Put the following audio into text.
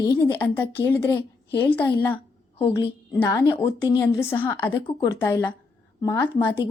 ಏನಿದೆ ಅಂತ ಕೇಳಿದ್ರೆ ಹೇಳ್ತಾ ಇಲ್ಲ. ಹೋಗ್ಲಿ, ನಾನೇ ಓದ್ತೀನಿ ಅಂದರೂ ಸಹ ಅದಕ್ಕೂ ಕೊಡ್ತಾ ಇಲ್ಲ. ಮಾತು ಮಾತಿಗೂ.